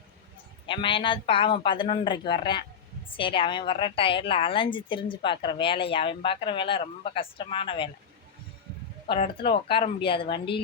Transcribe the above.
என் மயனாவது பாவம் 11:30க்கு வர்றேன். சரி, அவன் வர்ற டயர்டில் அலைஞ்சு திரிஞ்சு பார்க்குற வேலையை, அவன் பார்க்குற வேலை ரொம்ப கஷ்டமான வேலை. ஒரு இடத்துல உட்கார முடியாது, வண்டியிலே.